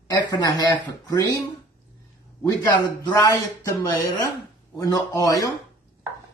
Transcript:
Half and a half of cream. We got a dry tomato with no oil.